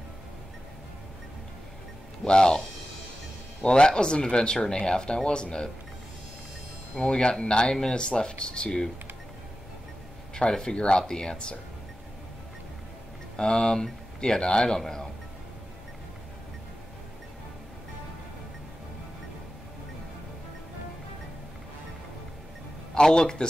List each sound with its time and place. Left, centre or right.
2.2 s speech: left
3.6 s speech: left
7.0 s speech: left
10.3 s speech: left
13.4 s a man's voice: centre
22.9 s speech: centre